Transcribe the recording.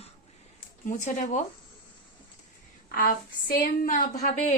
মুছে নেব। আর সেম ভাবে।